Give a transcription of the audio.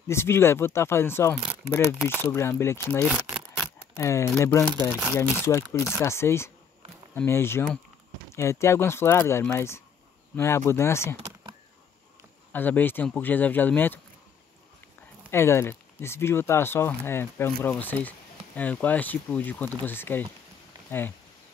Nesse vídeo, galera, vou estar fazendo só um breve vídeo sobre a abelha aqui Jandaíra. Lembrando, galera, que já iniciou aqui por escassez na minha região. Tem algumas floradas, galera, mas não é abundância. As abelhas têm um pouco de reserva de alimento. Galera, nesse vídeo eu vou estar só perguntando pra vocês quais tipo de conta vocês querem.